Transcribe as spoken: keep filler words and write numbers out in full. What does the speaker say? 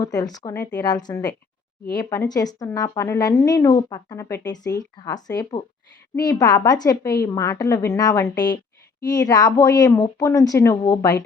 తెలుసుకునే తీరాల్సిందే. ఏ పని చేస్తున్నా పనులన్నీ నువ్వు పక్కన పెట్టేసి కాసేపు నీ బాబా చెప్పే ఈ మాటలు విన్నావంటే ఈ రాబోయే ముప్పు నుంచి నువ్వు బయట.